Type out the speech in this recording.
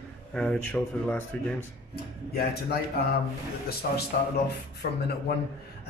It showed through the last two games. Yeah, tonight the Stars started off from minute one.